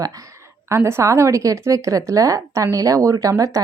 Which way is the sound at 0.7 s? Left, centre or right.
Right.